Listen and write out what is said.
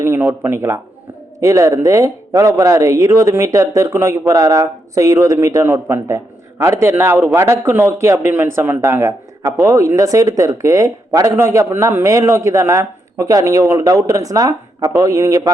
நீங்கள் நோட் பண்ணிக்கலாம். இதில் இருந்து எவ்வளோ போகிறாரு? 20 மீட்டர் தெற்கு நோக்கி போகிறாரா? So 20 metre note பண்ணிட்டேன். அடுத்து என்ன, அவர் வடக்கு நோக்கி அப்படின்னு மென்ஷன் பண்ணிட்டாங்க. அப்போது இந்த சைடு தெற்கு, வடக்கு நோக்கி அப்படின்னா மேல் நோக்கி தானே. ஓகே, நீங்கள் உங்களுக்கு டவுட் இருந்துச்சுன்னா அப்போது நீங்கள்.